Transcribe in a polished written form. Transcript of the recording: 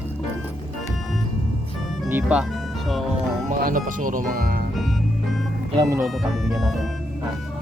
Hindi pa. So, mga ano pa siguro, mga ilang minuto pa bibigyan natin. Ha?